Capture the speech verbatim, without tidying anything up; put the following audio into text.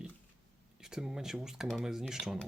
I w tym momencie łuskę mamy zniszczoną.